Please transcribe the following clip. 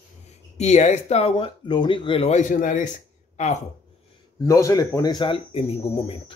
Y a esta agua lo único que le voy a adicionar es ajo. No se le pone sal en ningún momento.